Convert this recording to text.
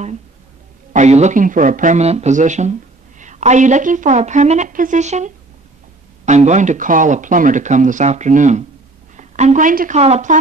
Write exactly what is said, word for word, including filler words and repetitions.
Are you looking for a permanent position? Are you looking for a permanent position? I'm going to call a plumber to come this afternoon. I'm going to call a plumber.